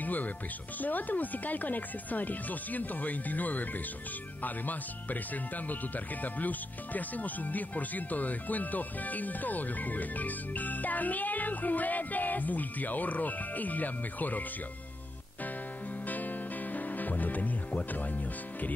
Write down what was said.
Pesos. Bebote musical con accesorios. 229 pesos. Además, presentando tu tarjeta Plus, te hacemos un 10% de descuento en todos los juguetes. También en juguetes. Multiahorro es la mejor opción. Cuando tenías 4 años, querías